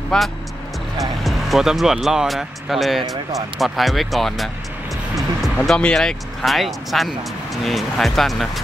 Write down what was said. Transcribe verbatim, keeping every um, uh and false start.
ป่ะ ใช่ กลัวตำรวจล่อนะ ก็เลย ปลอดภัยไว้ก่อน ปลอดภัยไว้ก่อนนะ แล้วก็มีอะไรท้ายสั้น นี่ท้ายสั้นนะ